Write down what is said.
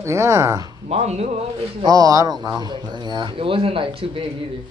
Yeah. Mom knew about it. She's like, Oh, I don't know. Like, Yeah. It wasn't like too big either.